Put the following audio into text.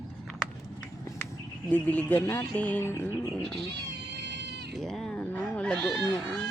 Didiligan natin. Yan, oh. Yan, oh, lago niya. Oh.